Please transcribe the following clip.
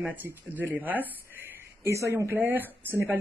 De l'Evras. Et soyons clairs, ce n'est pas